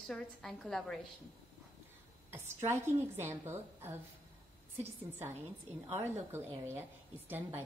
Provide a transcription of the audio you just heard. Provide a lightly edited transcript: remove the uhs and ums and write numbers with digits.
Research and collaboration. A striking example of citizen science in our local area is done by